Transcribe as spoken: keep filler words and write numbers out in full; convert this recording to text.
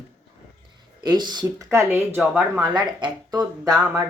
এই শীতকালে জবার মালার এত দাম আর।